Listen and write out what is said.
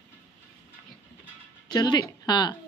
ଜଲଦି, ହଁ।